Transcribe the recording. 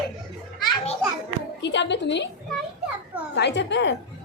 কি চাপবে তুমি? গাড়ি চাপবে?